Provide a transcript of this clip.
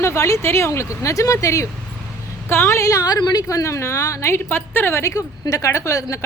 வழி தெரியும் உங்களுக்கு, நிஜமாக தெரியும். காலையில் 6 மணிக்கு வந்தோம்னா நைட்டு 10:30 வரைக்கும் இந்த கடைக்குள்ளே. இந்த.